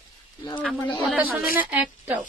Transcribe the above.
কথা শোনে না একটাও।